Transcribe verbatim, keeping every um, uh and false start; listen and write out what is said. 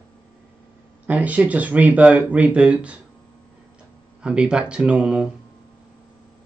And it should just reboot, reboot and be back to normal.